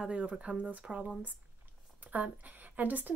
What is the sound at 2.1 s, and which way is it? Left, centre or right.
A woman's voice, right.